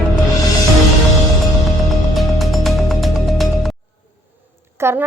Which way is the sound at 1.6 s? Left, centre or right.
Centre.